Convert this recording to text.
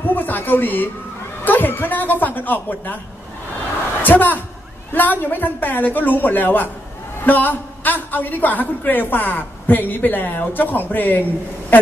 พูดภาษาเกาหลี ก็เห็นข้างหน้าก็ฟังกันออกหมดนะ ใช่ป่ะล่ามยังไม่ทันแปลเลยก็รู้หมดแล้วอะเนาะอ่ะเอางี้ดีกว่าฮะคุณเกรฝากเพลงนี้ไปแล้ว เจ้าของเพลง